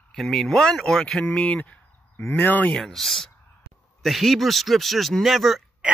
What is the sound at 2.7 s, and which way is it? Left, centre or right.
Speech, centre.